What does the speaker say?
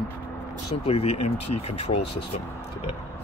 Simply the MT control system today.